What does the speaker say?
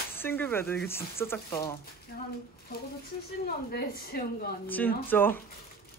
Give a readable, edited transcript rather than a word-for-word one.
Single bed 이거 진짜 작다. 한 적어도 70년대에 지은 거 아니에요? 진짜.